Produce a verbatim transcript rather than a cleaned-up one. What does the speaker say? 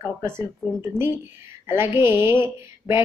అవకాశం ఎక్కువ ఉంటుంది. అలాగే.